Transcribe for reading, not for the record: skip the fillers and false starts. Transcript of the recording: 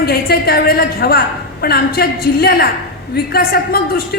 घ्यायचं आहे त्यावेळेला घ्यावा, पण आमच्या जिल्ह्याला विकासात्मक दृष्टी.